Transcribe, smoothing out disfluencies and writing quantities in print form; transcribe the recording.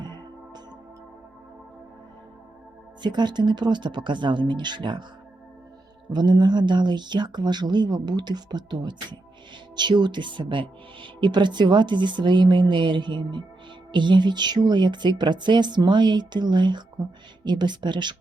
Ці карти не просто показали мені шлях. Вони нагадали, як важливо бути в потоці, чути себе і працювати зі своїми енергіями. І я відчула, як цей процес має йти легко і без перешкод.